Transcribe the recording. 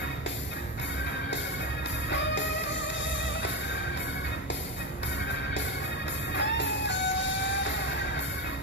(no speech)